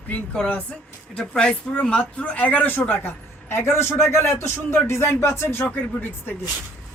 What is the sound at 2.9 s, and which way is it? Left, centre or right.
A man's voice, left.